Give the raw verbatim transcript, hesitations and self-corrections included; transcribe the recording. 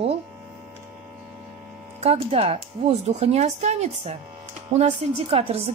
Когда воздуха не останется, у нас индикатор